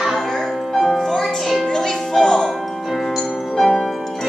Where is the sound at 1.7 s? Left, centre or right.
Centre.